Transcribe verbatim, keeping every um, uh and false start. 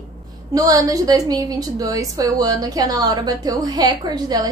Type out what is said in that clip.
No ano de dois mil e vinte e dois foi o ano que a Ana Laura bateu o recorde dela.